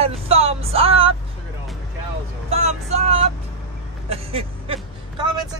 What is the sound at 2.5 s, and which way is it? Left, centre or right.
Vehicle, centre.